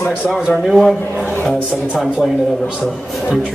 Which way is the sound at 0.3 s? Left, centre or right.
Centre.